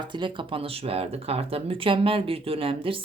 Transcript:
ile kapanış verdi karta. Mükemmel bir dönemdir.